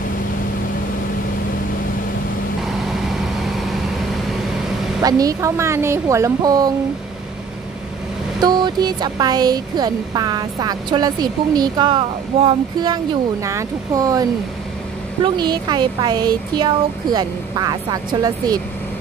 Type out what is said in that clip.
วันนี้เข้ามาในหัวลำโพง ตู้ที่จะไปเขื่อนป่าสักชลสิทธิ์พรุ่งนี้ก็วอร์มเครื่องอยู่นะทุกคน พรุ่งนี้ใครไปเที่ยวเขื่อนป่าสักชลสิทธิ์